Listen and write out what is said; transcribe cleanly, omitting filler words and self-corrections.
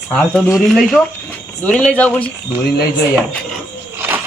હાલ તો દોરી લઈ જો. દોરી લઈ જવું પડશે. દોરી લઈ જો યાર.